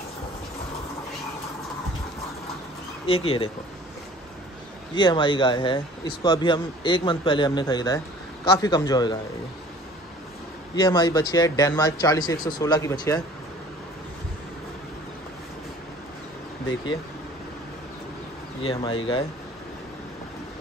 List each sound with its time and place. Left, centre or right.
3.1 s speech: left
4.9 s speech: centre
10.8 s speech: centre
18.6 s speech: left